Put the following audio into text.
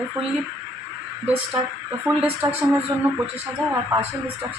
ফুল ডিস্ট্রাকশনের জন্য 25,000 আর partial distraction.